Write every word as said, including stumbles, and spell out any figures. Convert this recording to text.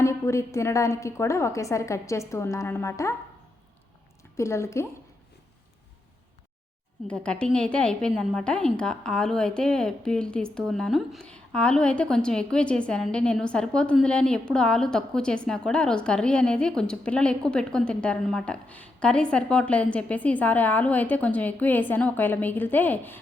పానీపూరి తినడానికి కూడా ఒకేసారి కట్ చేస్తూ ఉన్నాను అనమాట పిల్లలకి. ఇంకా కటింగ్ అయితే అయిపోయిందనమాట. ఇంకా ఆలు అయితే పీల్ తీస్తూ ఉన్నాను. ఆలు అయితే కొంచెం ఎక్కువే చేశానండి నేను, సరిపోతుందిలే అని ఎప్పుడు ఆలు తక్కువ చేసినా కూడా ఆ రోజు కర్రీ అనేది కొంచెం పిల్లలు ఎక్కువ పెట్టుకొని తింటారనమాట. కర్రీ సరిపోవట్లేదని చెప్పేసి ఈసారి ఆలు అయితే కొంచెం ఎక్కువ వేసాను. ఒకవేళ మిగిలితే.